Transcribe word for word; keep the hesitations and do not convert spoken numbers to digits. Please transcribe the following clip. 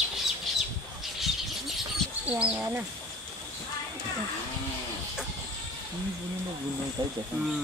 কি বুননে বুনে তাই দেখেন।